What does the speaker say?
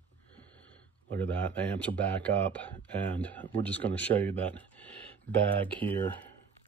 Look at that, the amps are back up, and we're just going to show you that bag here.